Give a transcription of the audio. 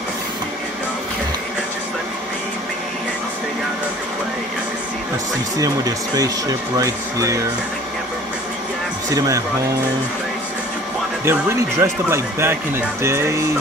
You see them with their spaceship right here. You see them at home. They're really dressed up like back in the day.